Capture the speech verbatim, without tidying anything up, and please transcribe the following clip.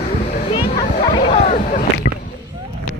뒤에 탔어요.